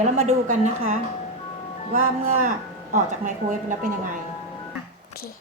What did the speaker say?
ดี๋ยวเรามาดูกันนะคะ ว่าเมื่อออกจากไมโครเวฟแล้วเป็นยังไง โอเค.